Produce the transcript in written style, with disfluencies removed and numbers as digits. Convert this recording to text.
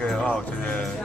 的话，我觉得。